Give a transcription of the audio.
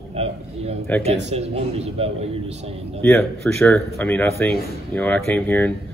That says wonders about what you're just saying, doesn't it? Yeah, for sure. I mean, I think, you know, I came here and